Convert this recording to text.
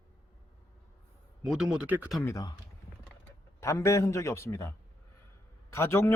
모두 모두 깨끗합니다. 담배 흔적이 없습니다. 가족용.